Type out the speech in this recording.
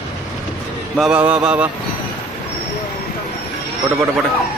വാ വാ വാ വാ വാ, പോട്ടെ പോട്ടെ പോട്ടെ.